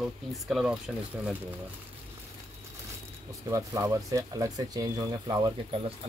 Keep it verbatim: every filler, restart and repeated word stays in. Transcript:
तीस colour option इसमें मैं दूंगा। उसके बाद फ्लावर से अलग से चेंज होंगे, फ्लावर के कलर्स।